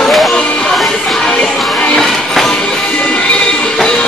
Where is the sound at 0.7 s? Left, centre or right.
Centre.